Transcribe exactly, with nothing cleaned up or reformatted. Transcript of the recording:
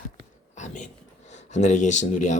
아멘. 하늘에 계신 우리